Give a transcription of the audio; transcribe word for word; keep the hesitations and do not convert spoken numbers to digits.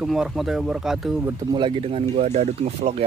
Warahmatullahi wabarakatuh. Bertemu lagi dengan gua Dadut Ngevlog ya.